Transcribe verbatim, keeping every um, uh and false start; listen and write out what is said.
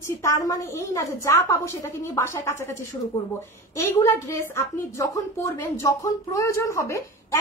তার মানে এই না যে যা পাবো সেটাকে নিয়ে বাসায় কাছাকাছি শুরু করব। এইগুলা ড্রেস আপনি যখন পরবেন, যখন প্রয়োজন হবে।